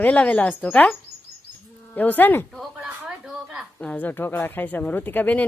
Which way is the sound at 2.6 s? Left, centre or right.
Centre.